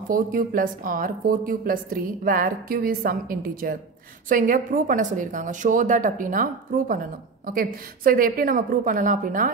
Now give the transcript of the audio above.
4q plus r 4q plus 3 where q is some integer. So இங்கே prove பண்ண சொல்லியிருக்காங்க. Show that அப்படின்னா prove பண்ணணும். ஓகே, ஸோ இதை எப்படி நம்ம ப்ரூவ் பண்ணலாம் அப்படின்னா,